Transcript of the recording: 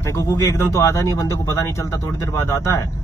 क्योंकि एकदम तो आता नहीं, बंदे को पता नहीं चलता, थोड़ी देर बाद आता है।